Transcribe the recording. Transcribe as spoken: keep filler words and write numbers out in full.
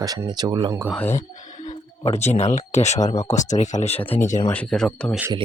আকাশের নিচে উলঙ্গ হয়ে অরিজিনাল কেশর বা কস্তুরী কালির সাথে নিজের মাসিকের রক্ত মিশিয়ে।